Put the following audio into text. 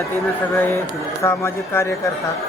वतीनं सगळे सामाजिक कार्य करतात.